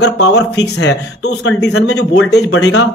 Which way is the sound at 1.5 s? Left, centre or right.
Left.